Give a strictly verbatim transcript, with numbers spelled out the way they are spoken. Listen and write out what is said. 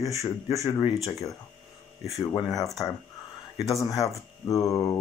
You should you should really check it if you when you have time. It doesn't have uh,